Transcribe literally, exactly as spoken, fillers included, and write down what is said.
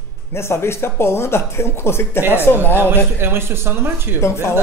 Nessa vez extrapolando até um conceito internacional, é, é uma, né? É uma instrução normativa. Estamos falando.